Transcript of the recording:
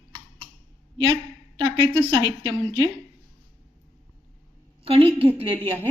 यात टाकायचं साहित्य म्हणजे कणिक घेतलेली आहे.